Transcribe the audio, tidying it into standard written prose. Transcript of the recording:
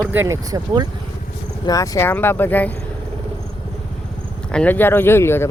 Organic છે ફૂલ. ને આ છે આંબા બધાય. આ નજારો જોઈ લ્યો તમે.